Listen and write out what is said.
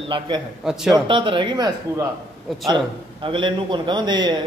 लग है। अच्छा। छोटा तो रहेगी भैंस पूरा। अच्छा। अगले नू कौन कहते।